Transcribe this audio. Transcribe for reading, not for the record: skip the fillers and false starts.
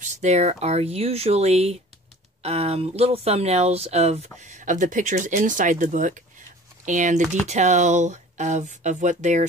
There are usually little thumbnails of the pictures inside the book and the detail of what they're